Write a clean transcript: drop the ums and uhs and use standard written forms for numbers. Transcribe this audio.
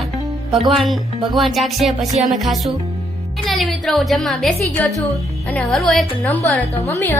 ભગવાન ભગવાન ચાખશે, પછી અમે ખાશું. ફાઇનલી મિત્રો, હું જમવા બેસી ગયો છું અને હલવો એક નંબર હતો મમ્મી.